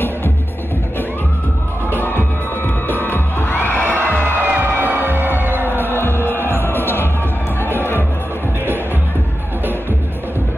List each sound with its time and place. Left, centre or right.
2.0 s music: left
4.4 s music: right
5.9 s music: left